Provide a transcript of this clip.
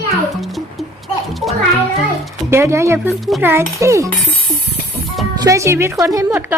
เด็กผู้ร้ายเลย เดี๋ยวเดี๋ยวอย่าเพิ่งพูดร้ายสิ ช่วยชีวิตคนให้หมดก่อน